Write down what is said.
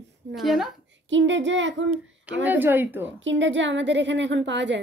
কি জানো? কিন্ডার জয় এখন কিন্ডার জয় তো, কিন্ডার জয় আমাদের এখানে এখন পাওয়া যায়।